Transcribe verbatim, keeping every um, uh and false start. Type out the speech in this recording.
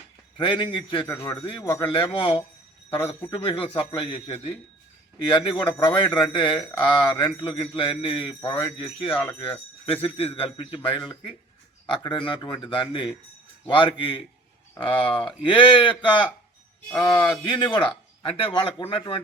Training ఇచ్చేటటువంటిది, ఒకళ్ళేమో తర్వాత కుట్టు మిషన్లు సప్లై చేసేది. ఇవన్నీ కూడా ప్రొవైడర్ అంటే ఆ రెంట్లు గింట్లు అన్నీ ప్రొవైడ్ చేసి వాళ్ళకి ఫెసిలిటీస్ కల్పించి మహిళలకి అక్కడ ఉన్నటువంటి దాన్ని వారికి ఆ, ఏ యొక్క ఆ, దీన్ని కూడా అంటే వాళ్ళకు ఉన్నటువంటి.